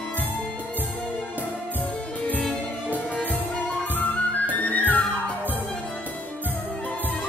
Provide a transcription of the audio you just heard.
(no speech)